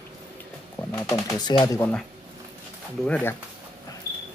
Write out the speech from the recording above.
Còn tổng thể xe thì còn là tương đối là đẹp.